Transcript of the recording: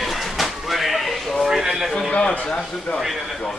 Good guard, Sam, good guard.